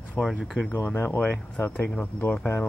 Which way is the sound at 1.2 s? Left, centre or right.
Left.